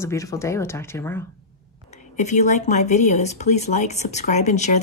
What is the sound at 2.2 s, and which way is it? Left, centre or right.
Speech, left.